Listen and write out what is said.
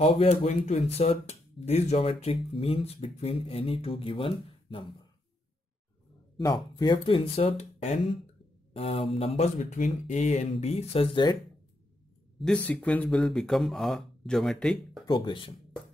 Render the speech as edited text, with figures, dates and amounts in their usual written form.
How we are going to insert these geometric means between any two given number. Now we have to insert n numbers between A and B such that this sequence will become a geometric progression.